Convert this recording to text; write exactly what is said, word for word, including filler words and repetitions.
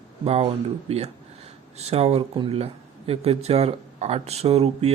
બાવન રૂપિયા. સાવરકુંડલા એક હજાર આઠસો રૂપિયા.